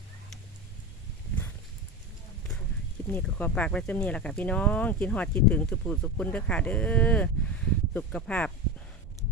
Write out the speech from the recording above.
คลิปนี้ก็ขอฝากไว้ส่ำนี้แหละค่ะพี่น้องคิดฮอดคิดถึงสุผู้สุคนเด้อค่ะเด้อ สุขภาพ